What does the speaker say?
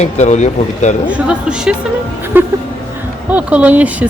Renkler oluyor popitlerde. Şurada su şişesi mi? O kolonya şişesi.